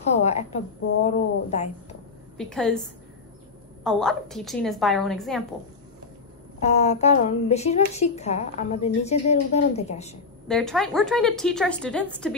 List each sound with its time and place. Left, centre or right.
0.1 s a woman's voice: centre
2.3 s a woman's voice: centre
6.6 s a woman's voice: centre
10.5 s a woman's voice: centre